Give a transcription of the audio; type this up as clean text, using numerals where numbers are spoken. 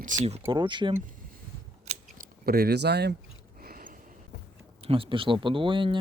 Ці вкорочуємо, прирізаємо. Ось пішло подвоєння.